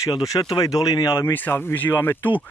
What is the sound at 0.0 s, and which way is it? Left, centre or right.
Speech, left.